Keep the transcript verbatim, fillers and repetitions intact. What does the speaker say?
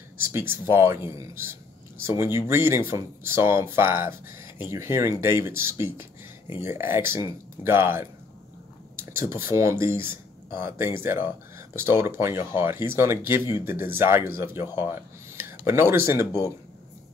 Speaks volumes. So when you're reading from Psalm five and you're hearing David speak and you're asking God to perform these, uh, things that are bestowed upon your heart, he's gonna give you the desires of your heart. But notice in the book,